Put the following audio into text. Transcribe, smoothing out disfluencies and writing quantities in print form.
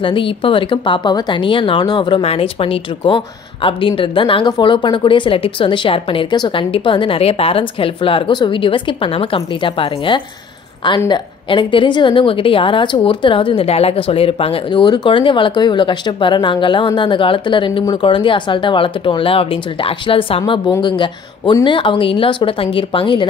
இப்போ வரைக்கும் பாப்பாவை தனியாக நானும் அவரும் மேனேஜ் பண்ணிகிட்ருக்கோம் அப்படின்றது தான் நாங்கள் ஃபாலோ பண்ணக்கூடிய சில டிப்ஸ் வந்து ஷேர் பண்ணியிருக்கேன். ஸோ கண்டிப்பாக வந்து நிறைய பேரண்ட்ஸ்க்கு ஹெல்ப்ஃபுல்லாக இருக்கும். ஸோ வீடியோவை ஸ்கிப் பண்ணாமல் கம்ப்ளீட்டாக பாருங்கள். அண்ட் எனக்கு தெரிஞ்சு வந்து உங்ககிட்ட யாராச்சும் ஒருத்தராவது இந்த டைலாக்கை சொல்லியிருப்பாங்க, ஒரு குழந்தைய வளர்க்கவே இவ்வளோ கஷ்டப்படுற, நாங்கள்லாம் வந்து அந்த காலத்தில் 2-3 குழந்தைய அசால்ட்டாக வளர்த்துட்டோம்ல அப்படின்னு சொல்லிட்டு. ஆக்சுவலாக அது செம்ம போங்குங்க. ஒன்று அவங்க இன்லாஸ் கூட தங்கியிருப்பாங்க, இல்லைன்னா